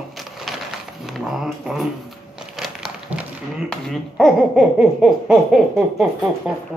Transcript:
Ho, ho, ho, ho, ho, ho, ho, ho.